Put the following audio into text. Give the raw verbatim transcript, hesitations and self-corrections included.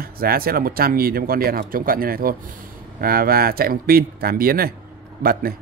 Giá sẽ là một trăm nghìn cho một con đèn học chống cận như này thôi. À, và chạy bằng pin, cảm biến này, bật này.